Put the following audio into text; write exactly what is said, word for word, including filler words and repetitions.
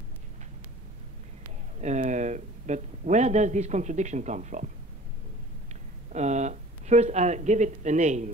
Uh, but where does this contradiction come from? Uh, first, I give it a name.